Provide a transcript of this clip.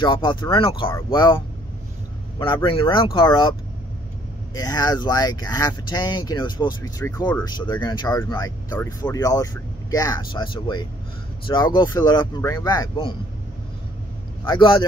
Drop off the rental car. Well, when I bring the rental car up, it has like a half a tank and it was supposed to be 3/4. So they're going to charge me like $30, $40 for gas. So I said, wait. So I'll go fill it up and bring it back. Boom. I go out there.